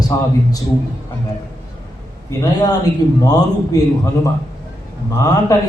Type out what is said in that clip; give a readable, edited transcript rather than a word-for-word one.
ప్రసాదించు అన్నాడు. వినయానికి మారు పేరు హనుమ. మాటని.